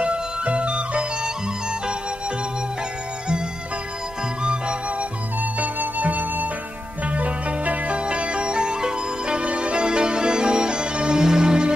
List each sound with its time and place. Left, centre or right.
0.0 s music: right
4.4 s music: right
5.4 s music: right
7.1 s music: right
7.9 s music: right